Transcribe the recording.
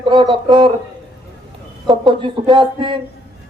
Doctor Santoshji Supe असतील.